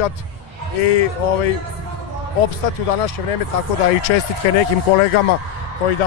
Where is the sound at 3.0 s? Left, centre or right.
Left.